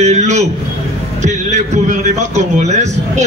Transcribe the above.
Lelo que le gouvernement congolais.